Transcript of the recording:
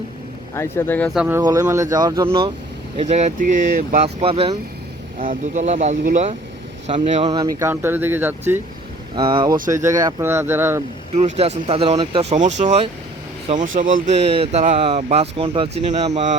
আইসা দেখা যাচ্ছে আপনার হলেমালে যাওয়ার জন্য এই জায়গা থেকে বাস পাবেন, দোতলা বাসগুলো। সামনে এখন আমি কাউন্টারের দিকে যাচ্ছি। অবশ্যই এই জায়গায় আপনারা যারা টুরিস্ট আছেন তাদের অনেকটা সমস্যা হয়। সমস্যা বলতে তারা বাস কাউন্টার চিনে না বা।